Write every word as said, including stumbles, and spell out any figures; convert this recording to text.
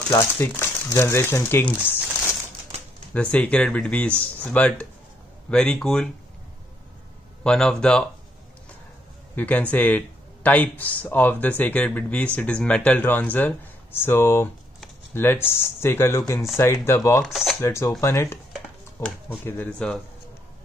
Plastic Generation Kings, the Sacred Bit Beasts, but very cool. One of the, you can say, types of the Sacred Bit Beast. It is Metal Tronzer. So let's take a look inside the box. Let's open it. Oh, okay, there is a